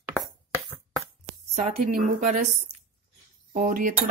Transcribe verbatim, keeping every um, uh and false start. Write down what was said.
साथ ही नींबू का रस और ये थोड़ा।